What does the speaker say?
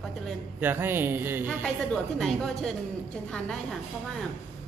ก็เจริญ อยากให้ ถ้าใครสะดวกที่ไหนก็เชิญทานได้ค่ะ เพราะว่า